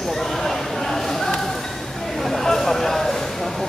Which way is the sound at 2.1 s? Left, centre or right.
Centre.